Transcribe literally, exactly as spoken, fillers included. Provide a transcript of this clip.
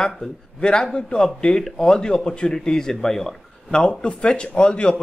Where I'm going to update all the opportunities in my org. Now to fetch all the opportunities,